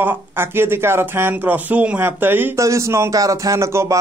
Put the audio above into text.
អគ្គធិការដ្ឋានក្រសួងមហាផ្ទៃទៅស្នងការដ្ឋាននគរបាល។